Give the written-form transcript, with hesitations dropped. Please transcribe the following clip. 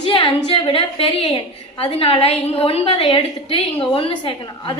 5 5 விட பெரிய எண். அதனால இங்க 9 எடுத்துட்டு இங்க 1 சேர்க்கணும். அது.